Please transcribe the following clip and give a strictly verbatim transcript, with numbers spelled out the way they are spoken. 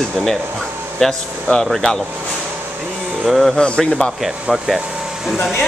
Is dinero. That's uh, regalo. Uh-huh. Bring the Bobcat. Fuck that.